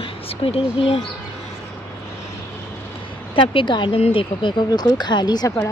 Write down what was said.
स्क्विडल भी है। तो आप ये गार्डन देखो, देखो बिल्कुल खाली सा पड़ा।